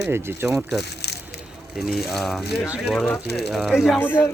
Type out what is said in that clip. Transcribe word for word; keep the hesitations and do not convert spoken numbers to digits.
এই যে চমৎকার, তিনি আহ, বেশ বড় একটি আহ, মাছ।